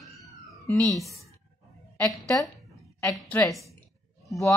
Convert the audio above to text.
Niece, actor, actress, boy.